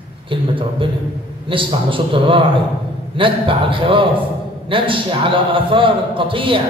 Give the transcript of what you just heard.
كلمة ربنا، نسمع لصوت الراعي، نتبع الخراف، نمشي على آثار القطيع.